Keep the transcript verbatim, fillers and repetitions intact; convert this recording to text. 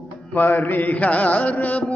పరిహారము.